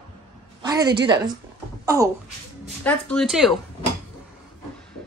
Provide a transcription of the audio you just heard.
Why do they do that? Oh, that's blue too.